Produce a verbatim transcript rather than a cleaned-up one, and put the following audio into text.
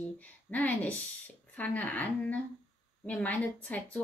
Nein, ich fange an, mir meine Zeit so